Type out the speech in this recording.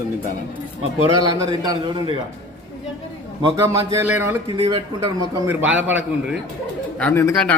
తింటాను. మా పొరగాళ్ళు అందరు తింటాను చూడండి. ఇక ముఖం మంచిగా లేని వాళ్ళు కిందికి పెట్టుకుంటారు ముఖం, మీరు బాధపడకుండ్రి. ఎందుకంటే.